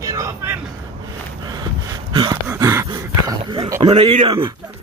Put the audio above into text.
Get off him! I'm going to eat him!